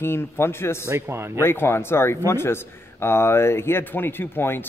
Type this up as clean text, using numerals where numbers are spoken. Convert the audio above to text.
Funchess. Raekwon. Yep. Raekwon, sorry, Funchess. He had 22 points.